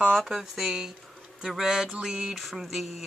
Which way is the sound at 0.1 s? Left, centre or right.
Centre.